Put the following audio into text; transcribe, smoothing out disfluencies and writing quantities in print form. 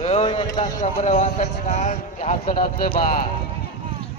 एकदा कमर वाकण काळ हातडाचं बा.